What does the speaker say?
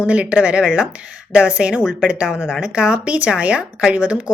Litre വരെ വെള്ളം ദിവസേന ഉൾപ്പെടുത്താവുന്നതാണ്. കാപ്പി, ചായ കഴിവതും